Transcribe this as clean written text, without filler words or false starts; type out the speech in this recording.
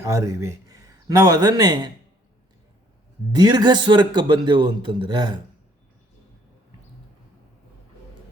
6 ಇವೆ. ನಾವು ಅದನ್ನೇ ದೀರ್ಘ ಸ್ವರಕ್ಕೆ ಬಂದೆವು ಅಂತಂದ್ರೆ.